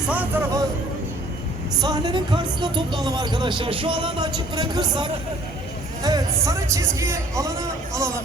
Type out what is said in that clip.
Sağ tarafa, sahnenin karşısında toplanalım arkadaşlar. Şu alanı açık bırakırsak, evet, sarı çizgiyi alana alalım.